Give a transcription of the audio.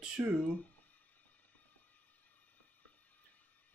2.